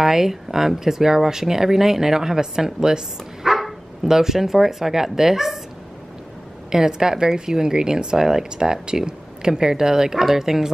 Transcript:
Because we are washing it every night and I don't have a scentless lotion for it, so I got this, and it's got very few ingredients, so I liked that too compared to like other things